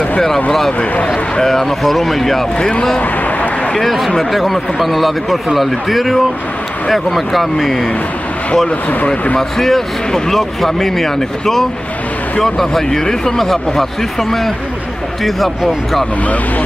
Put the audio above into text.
Δευτέρα βράδυ αναχωρούμε για Αθήνα και συμμετέχουμε στο Πανελλαδικό Συλλαλητήριο. Έχουμε κάνει όλες τις προετοιμασίες, το μπλοκ θα μείνει ανοιχτό και όταν θα γυρίσουμε θα αποφασίσουμε τι θα κάνουμε.